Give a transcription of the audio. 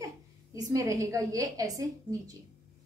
इसमें रहेगा ये ऐसे नीचे।